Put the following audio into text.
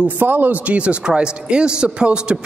Who follows Jesus Christ is supposed to